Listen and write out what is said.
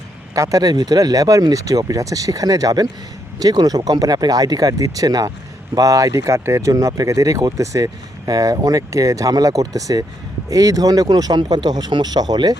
কাতারের ভিতরে labour ministry office আছে, সেখানে যাবেন। যে কোনো সব কোম্পানি আপনাকে আইডি কার্ড দিচ্ছে না বা আইডি কার্ডের জন্য আপনাকে দেরি করতেছে, অনেক ঝামেলা করতেছে, এই ধরনের কোনো সংক্রান্ত সমস্যা হলে।